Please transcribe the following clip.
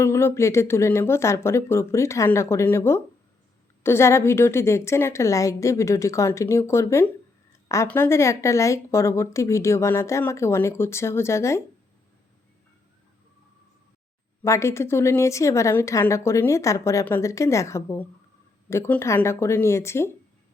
রোলগুলো প্লেটে তুলে নেব, তারপরে পুরোপুরি ঠান্ডা করে নেব। তো যারা ভিডিওটি দেখছেন একটা লাইক দিয়ে ভিডিওটি কন্টিনিউ করবেন। আপনাদের একটা লাইক পরবর্তী ভিডিও বানাতে আমাকে অনেক উৎসাহ জাগায়। বাটিতে তুলে নিয়েছি, এবার আমি ঠান্ডা করে নিয়ে তারপরে আপনাদেরকে দেখাবো। দেখুন ঠান্ডা করে নিয়েছি।